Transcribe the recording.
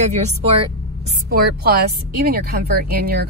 You have your Sport, Sport Plus, even your Comfort and your